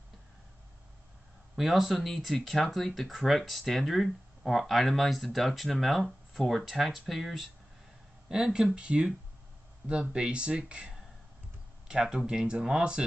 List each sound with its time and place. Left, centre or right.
1.6 s speech: centre